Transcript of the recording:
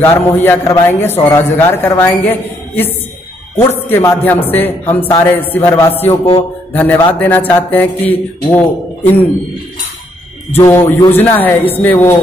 रोजगार मुहैया करवाएंगे, स्वरोजगार करवाएंगे। इस कोर्स के माध्यम से हम सारे शिवहरवासियों को धन्यवाद देना चाहते हैं कि वो इन जो योजना है इसमें वो